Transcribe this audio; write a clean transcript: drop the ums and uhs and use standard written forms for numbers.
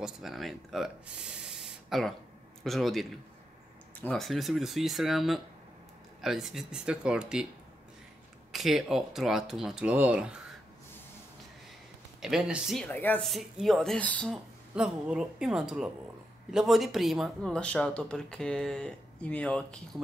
Posto veramente, vabbè. Allora, cosa devo dirvi? Allora, se mi seguite su Instagram, vi siete accorti che ho trovato un altro lavoro. Ebbene sì, ragazzi, io adesso lavoro in un altro lavoro. Il lavoro di prima l'ho lasciato perché i miei occhi, come